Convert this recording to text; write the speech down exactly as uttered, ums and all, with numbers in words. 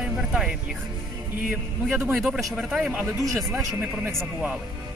Вертаємо їх. І, ну, я думаю, добре, що вертаємо, але дуже зле, що ми про них забували.